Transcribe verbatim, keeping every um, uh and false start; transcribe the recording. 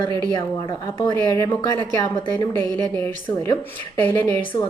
റെഡിയാവുകയാണ്. അപ്പോൾ ഒരു ഏഴേ മുക്കാലൊക്കെ ആകുമ്പോഴത്തേനും ഡെയിലി നേഴ്സ് വരും. Daily nurse.